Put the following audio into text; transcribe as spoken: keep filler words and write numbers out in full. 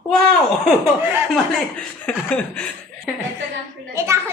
Wow, মানে এটা।